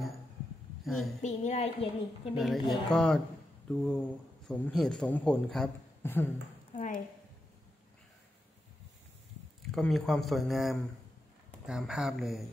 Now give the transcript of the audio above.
ใช่ นี่ปีกมีรายละเอียดนี่จะเป็น รายละเอียดก็ดูสมเหตุสมผลครับ อะไร ก็มีความสวยงามตามภาพเลย